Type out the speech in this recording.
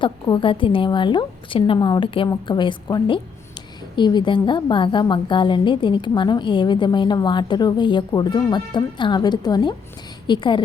తక్కువగా తినేవాళ్ళు చిన్న మామిడికాయ ముక్క వేసుకోండి. ఈ విధంగా బాగా మగ్గాలండి. దీనికి మనం ఏ విధమైన వాటరు వేయకూడదు. మొత్తం ఆవిరితోనే ఈ కర్రీ.